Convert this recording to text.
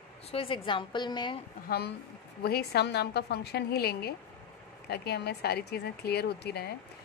सो इस एग्जाम्पल में हम वही सम नाम का फंक्शन ही लेंगे ताकि हमें सारी चीज़ें क्लियर होती रहें।